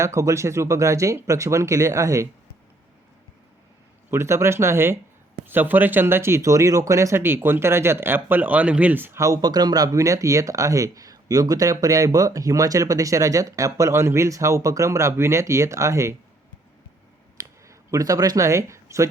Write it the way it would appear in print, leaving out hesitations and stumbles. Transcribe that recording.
खगोलशास्त्रीय उपग्रहाचे प्रक्षेपण केले आहे. पुढचा प्रश्न आहे, सफरचंदाची चोरी रोखण्यासाठी कोणत्या राज्यात Apple on wheels हा उपक्रम राबविण्यात येत आहे? योग्य उत्तर आहे पर्याय ब, हिमाचल प्रदेश या राज्यात Apple on wheels हा उपक्रम राबविण्यात येत आहे. पुढचा प्रश्न आहे, स्वच्छ.